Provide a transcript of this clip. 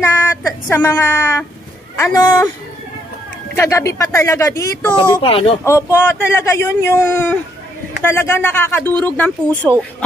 Sa mga ano, kagabi pa talaga dito. Kagabi pa, ano? Opo, talaga yun yung talagang nakakadurog ng puso.